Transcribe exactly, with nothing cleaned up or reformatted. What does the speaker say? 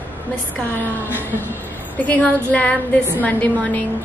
Mascara. Looking all glam this Monday morning.